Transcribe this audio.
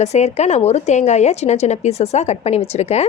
சேர்க்க நான் ஒரு தேங்காயை சின்ன சின்ன பீசஸாக கட் பண்ணி வச்சுருக்கேன்.